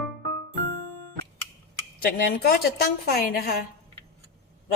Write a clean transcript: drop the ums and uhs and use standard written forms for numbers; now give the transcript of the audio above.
จากนั้นก็จะตั้งไฟนะคะ